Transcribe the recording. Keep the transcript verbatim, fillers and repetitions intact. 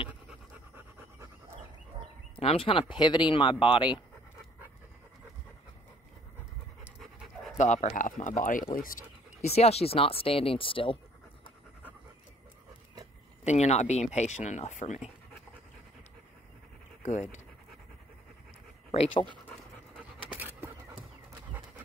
And I'm just kind of pivoting my body. The upper half of my body, at least. You see how she's not standing still? Then you're not being patient enough for me. Good. Rachel?